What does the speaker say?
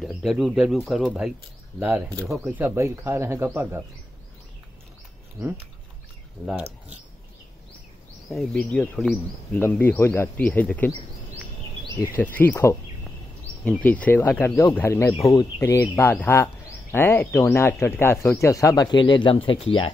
डरू डरू करो भाई, ला रहे हैं। देखो कैसा बैर खा रहे हैं गपा गप, ला रहे हैं। ये वीडियो थोड़ी लंबी हो जाती है, लेकिन इससे सीखो, इनकी सेवा कर दो। घर में भूत प्रेत बाधा है, टोना टोटका सोचो, सब अकेले दम से किया है।